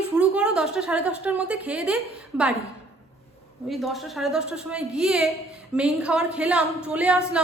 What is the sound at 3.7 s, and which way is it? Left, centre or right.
A woman's voice, centre.